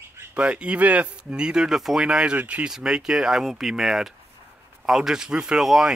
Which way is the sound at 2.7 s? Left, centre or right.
Centre.